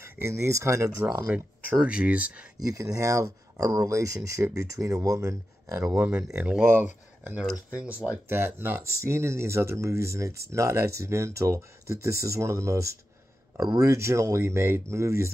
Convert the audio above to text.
In these kind of dramaturgies, you can have a relationship between a woman and a woman in love, and there are things like that not seen in these other movies, and it's not accidental that this is one of the most originally made movies.